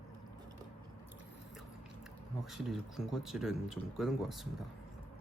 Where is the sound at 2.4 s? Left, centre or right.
Centre.